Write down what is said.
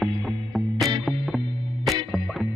(no speech)